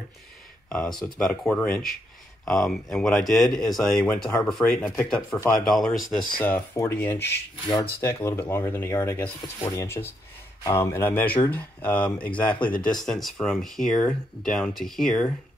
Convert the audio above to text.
So it's about a quarter inch. And what I did is I went to Harbor Freight and I picked up for $5 this 40-inch yardstick, a little bit longer than a yard, I guess, if it's 40 inches. And I measured exactly the distance from here down to here.